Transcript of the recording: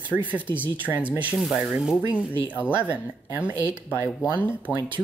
350Z transmission by removing the 11 M8 by 1.2